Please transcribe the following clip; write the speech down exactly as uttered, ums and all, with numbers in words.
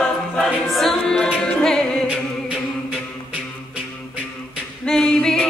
Someday, maybe.